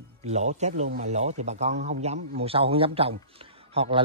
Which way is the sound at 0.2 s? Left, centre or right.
Centre.